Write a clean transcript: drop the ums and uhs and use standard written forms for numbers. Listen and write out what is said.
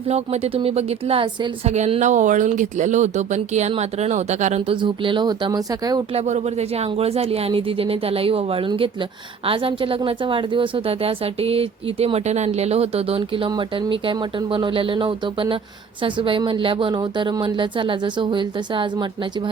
ब्लॉगमध्ये तुम्ही बघितलं असेल, सगळ्यांना ओवाळून घेतलेलं होतं, पण कियान मात्र नव्हता, कारण तो झोपलेला होता. मग सकाळी उठल्याबरोबर त्याची आंघोळ झाली आणि दिदीने त्यालाही ओवाळून घेतलं. आज आमच्या लग्नाचा वाढदिवस होता, त्यासाठी इथे मटण आणलेलं होतं, 2 किलो मटण. मी काय मटण बनवलेलं नव्हतं, पण सासूबाई म्हणल्या बनव, तर म्हणलं चला जसं होईल तसं आज मटणाची भाजी.